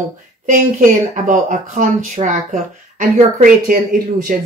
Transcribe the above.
Thinking about a contract and you're creating illusion.